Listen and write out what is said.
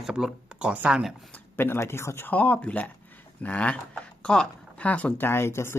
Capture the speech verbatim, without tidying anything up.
กับรถก่อสร้างเนี่ย เป็นอะไรที่เขาชอบอยู่แหละนะ ก็ถ้าสนใจจะซื้อ